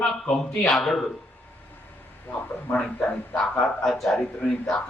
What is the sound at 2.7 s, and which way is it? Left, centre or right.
Speech, centre.